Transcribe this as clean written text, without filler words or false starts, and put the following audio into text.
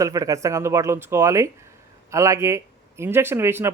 Sulphate ఖచ్చితంగా అందుబాటులో ఉంచుకోవాలి. అలాగే ఇంజెక్షన్ వేసిన.